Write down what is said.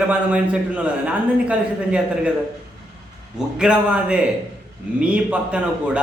ఉగ్రవాద mind set ఉన్న వాళ్ళని అందరినీ కలుషితం చేస్తారు కదా. ఉగ్రవాదే మీ పక్కన కూడా.